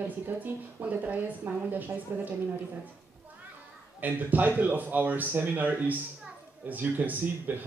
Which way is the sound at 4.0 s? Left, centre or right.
Right.